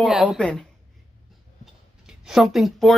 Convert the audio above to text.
Open. Something for.